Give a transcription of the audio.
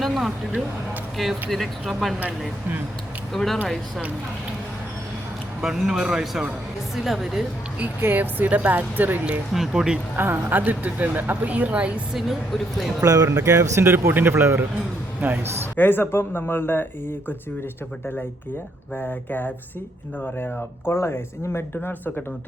നാട്ടില് KFCയുടെ എക്സ്ട്രാ ബണ്ണല്ലേ, ഇവിടെ റൈസാണ്. ബണ്ണിന് വേറെ റൈസ് അവിടെ. റൈസിൽ അവര് ഈ KFCയുടെ ബാറ്റർ ഇല്ലേ, പൊടി, ആ അതിട്ടിട്ടുണ്ട്. അപ്പൊ ഈ റൈസിന് ഒരു ഫ്ലേവർ ഫ്ലേവർ ഉണ്ട്, KFCന്റെ ഒരു പൊടിന്റെ flavour. Nice guys. അപ്പം നമ്മളുടെ ഈ കൊച്ചു വീഡിയോ ഇഷ്ടപ്പെട്ട ലൈക്ക് ചെയ്യുക. KFC എന്താ പറയുക, കൊള്ള ഗൈസ്. ഇനി മക്ഡൊണാൾഡ്സ് ഒക്കെ.